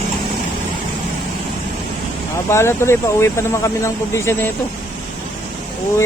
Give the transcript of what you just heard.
Abala tuloy, pauwi pa naman kami ng probinsya nito. Uwi.